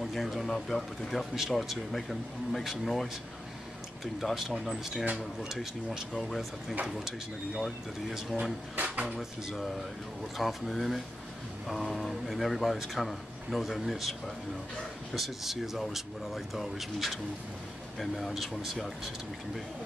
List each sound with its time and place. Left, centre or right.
0.0 s speech: centre
6.1 s speech: centre
6.9 s speech: centre
8.7 s drawer open or close: right
9.5 s speech: centre